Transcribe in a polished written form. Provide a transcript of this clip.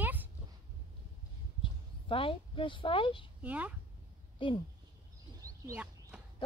5 plus 5? Ja. 10. Ja.